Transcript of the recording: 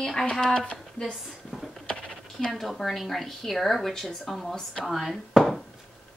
I have this candle burning right here, which is almost gone.